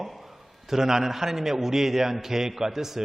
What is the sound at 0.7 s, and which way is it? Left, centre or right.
A man's voice, centre.